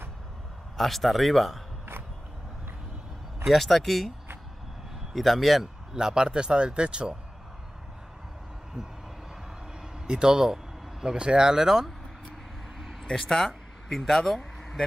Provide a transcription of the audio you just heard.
Hasta arriba y hasta aquí, y también la parte esta del techo y todo lo que sea alerón está pintado de